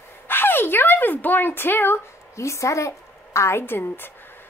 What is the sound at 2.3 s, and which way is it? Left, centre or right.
A woman's voice, left.